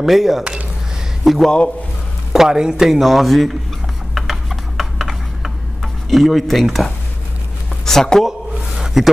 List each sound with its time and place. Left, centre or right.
0.0 s speech: centre
0.4 s speech: right
1.2 s a man's voice: centre
2.3 s speech: centre
4.1 s a sound: centre
6.0 s speech: centre
8.3 s a sound: centre